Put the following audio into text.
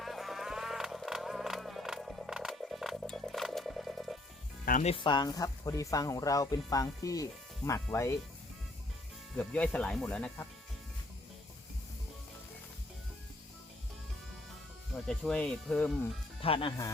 ตามด้วยฟางครับ พอดีฟางของเราเป็นฟางที่หมักไว้ เกือบย่อยสลายหมดแล้วนะครับ ก็จะช่วยเพิ่มธาตุอาหาร